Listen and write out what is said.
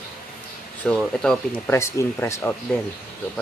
So, ito, pinipress in, press out din. So,